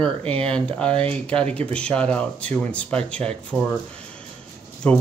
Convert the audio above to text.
And I got to give a shout out to InspectCheck for the